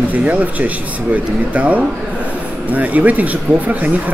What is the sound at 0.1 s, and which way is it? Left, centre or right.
Speech, right.